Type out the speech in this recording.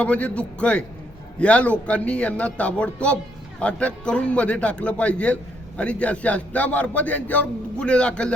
म्हणजे दुःख आहे. या लोकांनी यांना ताबडतोब अटक करून मध्ये टाकलं पाहिजे आणि ज्या शासनामार्फत यांच्यावर गुन्हे दाखल.